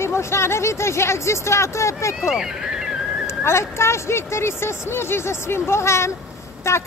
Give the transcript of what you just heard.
Možná nevíte, že existuje, a to je peklo. Ale každý, který se smíří se svým Bohem, tak